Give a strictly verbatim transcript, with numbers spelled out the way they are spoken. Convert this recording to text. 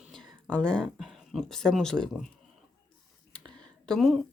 Але все можливо. Тому.